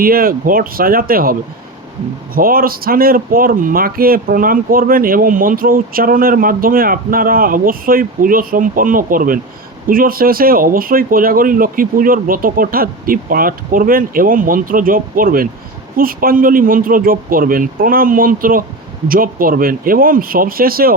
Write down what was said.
দিয়ে ঘট সাজাতে হবে। ঘর স্থানের পর মাকে প্রণাম করবেন এবং মন্ত্র উচ্চারণের মাধ্যমে আপনারা অবশ্যই পুজো সম্পন্ন করবেন। পুজোর শেষে অবশ্যই কোজাগরী লক্ষ্মী পুজোর ব্রতকথাটি পাঠ করবেন এবং মন্ত্র জপ করবেন, পুষ্পাঞ্জলি মন্ত্র জপ করবেন, প্রণাম মন্ত্র জপ করবেন এবং সবশেষে।